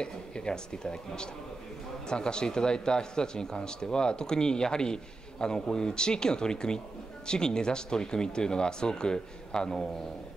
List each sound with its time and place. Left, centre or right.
0.0 s speech: left